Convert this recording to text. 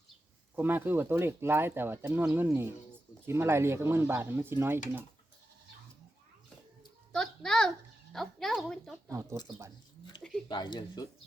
ความหมายคือว่าตัวเลขหลาย แต่ว่าจำนวนเงินนี่สิมาไล่เลี่ยกับเงินบาทมันสิน้อยพี่น้อง ตดเด้อ ตดเด้อ บ่แม่นตด เอ้า ตดละบาด ตายเยอะสุด